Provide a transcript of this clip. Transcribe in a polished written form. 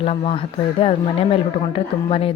ಮಹತ್ವ ಇದೆ. ಅದ್ರ ಮನೆ ಮೇಲೆ ಉಟ್ಕೊಂಡ್ರೆ ತುಂಬಾ.